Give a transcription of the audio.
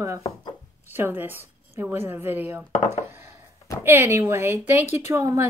show this. It wasn't a video. Anyway, thank you to all my